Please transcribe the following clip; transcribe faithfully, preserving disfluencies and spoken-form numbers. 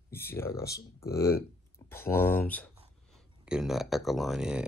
You see, I got some good plums. Getting that Ecoline in.